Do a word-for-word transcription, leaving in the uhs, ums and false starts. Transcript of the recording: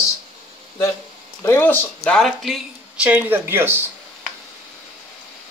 The drivers directly change the gears.